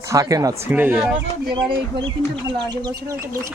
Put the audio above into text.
থাকে না, ছিঁড়ে যায়। এবারে এই পলিথিনটা ভালো, আগের বছরে ওইটা বেশি।